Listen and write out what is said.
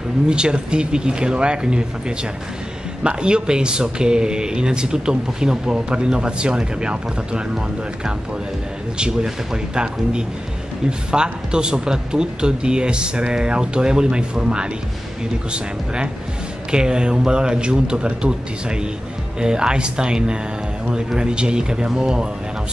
Mi certifichi che lo è, quindi mi fa piacere. Ma io penso che innanzitutto un pochino per l'innovazione che abbiamo portato nel mondo nel campo del cibo di alta qualità, quindi il fatto soprattutto di essere autorevoli ma informali, io dico sempre, che è un valore aggiunto per tutti, sai, Einstein, uno dei più grandi geni che abbiamo, era un